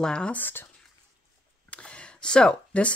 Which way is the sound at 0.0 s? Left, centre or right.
Centre.